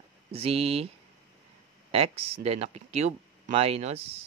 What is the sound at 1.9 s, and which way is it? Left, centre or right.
Speech, right.